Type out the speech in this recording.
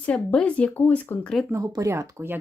Без якогось конкретного порядку, як